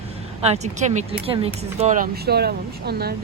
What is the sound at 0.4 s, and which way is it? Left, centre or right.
Speech, centre.